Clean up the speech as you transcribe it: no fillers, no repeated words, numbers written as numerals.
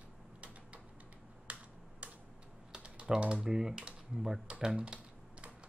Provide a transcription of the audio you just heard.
Toggle button.